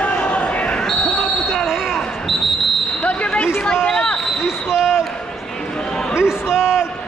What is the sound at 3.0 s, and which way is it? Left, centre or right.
Basketball bounce, left.